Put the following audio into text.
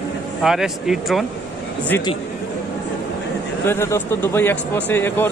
RS e-tron GT। तो ये था दोस्तों दुबई एक्सपो से एक और।